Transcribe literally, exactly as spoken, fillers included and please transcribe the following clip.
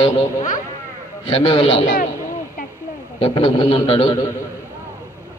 షమీవుల్లా ఎప్పుడు ముందుంటాడు.